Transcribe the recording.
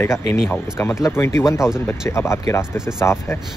Any how. इसका मतलब 21,000 बच्चे अब आपके रास्ते से साफ है।